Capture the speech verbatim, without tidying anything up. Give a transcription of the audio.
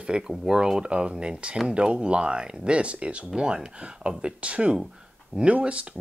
World of Nintendo line. This is one of the two newest